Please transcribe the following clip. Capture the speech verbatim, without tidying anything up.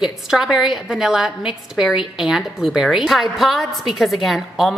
Get strawberry, vanilla, mixed berry, and blueberry. Tide Pods, because again, almost